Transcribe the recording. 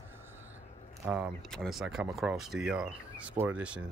Unless I come across the Sport Edition.